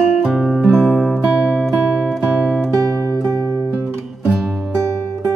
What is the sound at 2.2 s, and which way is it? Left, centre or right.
Music, centre.